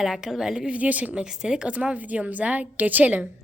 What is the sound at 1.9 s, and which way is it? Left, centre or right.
A woman's voice, right.